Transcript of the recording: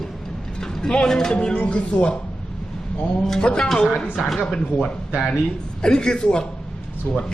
หม้อนี้มันจะมีรูคือสวด อ๋อ เขาจะเอา อีสานก็เป็นหวด แต่อันนี้ อันนี้คือสวด สวด